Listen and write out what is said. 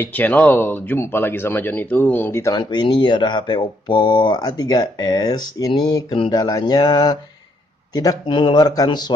Channel. Jumpa lagi sama John Itung. Di tanganku ini ada HP Oppo A3s. Ini kendalanya tidak mengeluarkan suara.